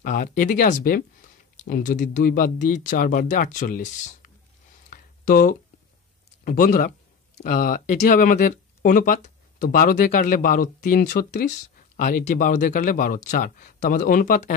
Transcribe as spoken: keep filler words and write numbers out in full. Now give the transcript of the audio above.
আর এদিকে আসবে যদি দুই বাদ দিই চার বাদ দিয়ে আটচল্লিশ। তো বন্ধুরা, এটি হবে আমাদের অনুপাত। তো বারো দিয়ে কাটলে বারো তিন ছত্রিশ, আর এটি বারো দিয়ে কাটলে বারো চার। তো আমাদের অনুপাত।